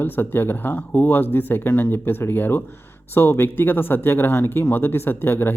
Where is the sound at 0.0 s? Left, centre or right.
Left.